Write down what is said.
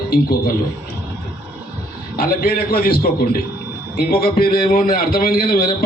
ఇంకొకరు, వాళ్ళ పేరు ఎక్కువ తీసుకోకండి. ఇంకొక పేరు ఏమో అర్థమైంది కానీ వేరే.